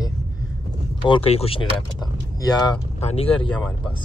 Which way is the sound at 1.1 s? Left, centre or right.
Centre.